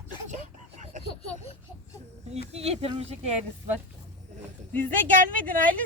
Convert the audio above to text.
İyi ki getirmişik Eris bak. Bize gelmedin Aylis.